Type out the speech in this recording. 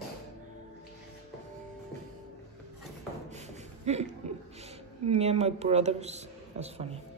Me and my brothers. That's funny.